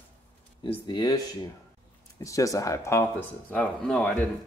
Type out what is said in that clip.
is the issue. It's just a hypothesis. I don't know. I didn't.